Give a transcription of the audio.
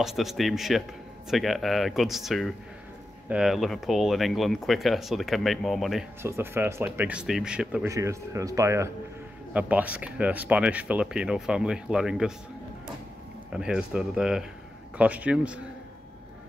Faster steamship to get goods to Liverpool and England quicker so they can make more money. So it's the first like big steamship that was used. It was by a Basque, Spanish Filipino family, Laringas. And here's the costumes.